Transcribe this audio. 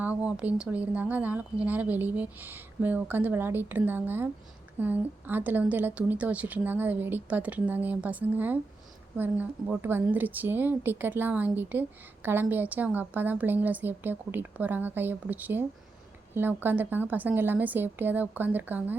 ஆகும் அப்படின்னு சொல்லியிருந்தாங்க. அதனால் கொஞ்சம் நேரம் வெளியவே உட்காந்து விளையாடிட்டு இருந்தாங்க. ஆற்றுல வந்து எல்லாம் துணி துவைச்சிட்டு இருந்தாங்க. அதை வேடிக்கை பார்த்துட்டு இருந்தாங்க என் பசங்க. பாருங்க, போட்டு வந்துருச்சு. டிக்கெட்லாம் வாங்கிட்டு கிளம்பியாச்சு. அவங்க அப்பா தான் பிள்ளைங்கள சேஃப்டியாக கூட்டிகிட்டு போகிறாங்க கையை பிடிச்சி. எல்லாம் உட்காந்துருக்காங்க. பசங்க எல்லாமே சேஃப்டியாக தான் உட்காந்துருக்காங்க.